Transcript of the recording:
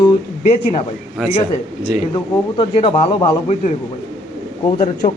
বেচি না ভাই, ঠিক আছে? কিন্তু কবুতর যেটা ভালো ভালো কইতে হইব ভাই। কবুতরের চোখ।